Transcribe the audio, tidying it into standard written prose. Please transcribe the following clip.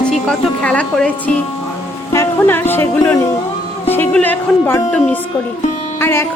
কত খেলা করেছি, এখন আর সেগুলো নেই। সেগুলো এখন বড্ড মিস করি। আর এখন।